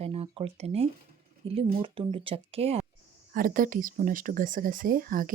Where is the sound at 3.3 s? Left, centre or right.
Right.